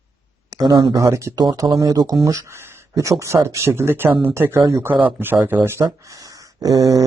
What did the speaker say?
Önemli bir hareketli ortalamaya dokunmuş ve çok sert bir şekilde kendini tekrar yukarı atmış arkadaşlar.